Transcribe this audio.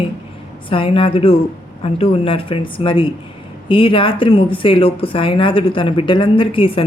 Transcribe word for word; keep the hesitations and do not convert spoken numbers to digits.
సాయినాథుడు అంటూ ఉన్నారు ఫ్రెండ్స్. మరి ఈ రాత్రి ముగిసేలోపు సాయినాథుడు తన బిడ్డలందరికీ.